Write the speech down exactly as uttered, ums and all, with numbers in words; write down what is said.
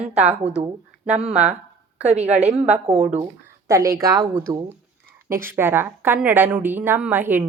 ತಾಹುದು, ನಮ್ಮ ಕವಿಗಳೆಂಬ ಕೋಡು ತಲೆಗಾವುದು. Next para, Kannada ನುಡಿ ನಮ್ಮ ಹೆಣ್ಣು.